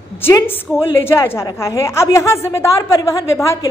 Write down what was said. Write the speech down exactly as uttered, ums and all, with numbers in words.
Jeans को ले जाया जा रहा है। अब यहाँ जिम्मेदार परिवहन विभाग की।